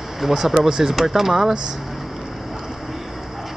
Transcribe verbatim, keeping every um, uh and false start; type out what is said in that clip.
Vou mostrar pra vocês o porta-malas.